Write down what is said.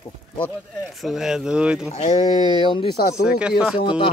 Bota. Isso é doido. É, eu não disse a tu que ia ser uma.